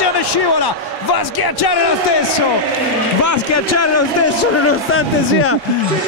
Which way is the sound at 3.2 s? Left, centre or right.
Left.